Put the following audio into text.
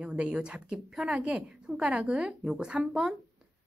근데 이거 잡기 편하게 손가락을 요거 3번,